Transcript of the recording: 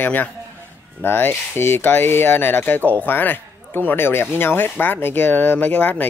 Em nha. Đấy, thì cây này là cây cổ khóa này, chung nó đều đẹp như nhau hết, bát này kia, mấy cái bát này.